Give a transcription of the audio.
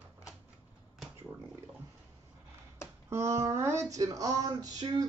Jordan Weal. All right, and on to